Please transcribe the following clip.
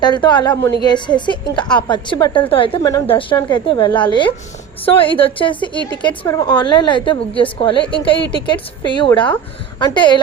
బట్టలతో అలా మునిగేసేసి ఇంకా ఆ పచ్చి బట్టలతో అయితే మనం దర్శనానికి అయితే వెళ్ళాలి. సో ఇది వచ్చేసి ఈ టికెట్స్ మనం ఆన్లైన్లో అయితే బుక్ చేసుకోవాలి. ఇంకా ఈ టికెట్స్ ఫ్రీ కూడా, అంటే.